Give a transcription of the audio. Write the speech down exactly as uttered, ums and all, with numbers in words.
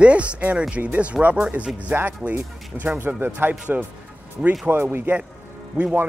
This energy, this rubber is exactly, in terms of the types of recoil we get, we want.